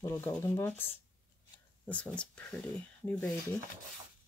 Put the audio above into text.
Little golden books. This one's pretty. New baby.